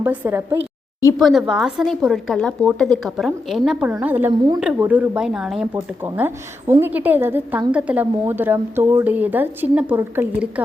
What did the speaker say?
சிறப்பு. இப்போ இந்த வாசனை பொருட்கள்லாம் போட்டதுக்கப்புறம் என்ன பண்ணணும்னா, அதில் 3 1 ரூபாய் நாணயம் போட்டுக்கோங்க. உங்ககிட்ட ஏதாவது தங்கத்தில் மோதிரம், தோடு, ஏதாவது சின்ன பொருட்கள் இருக்குது.